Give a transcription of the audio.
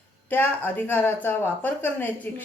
त्या अधिकाराचा वापर करण्याची.